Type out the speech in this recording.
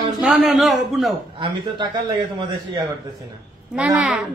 না না না আব্বু নাও। আমি তো টাকার লাগে তোমাদের ইয়া করতেছি না। না না।